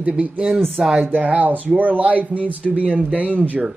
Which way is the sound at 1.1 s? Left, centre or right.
Right.